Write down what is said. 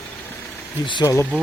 І все, лобове.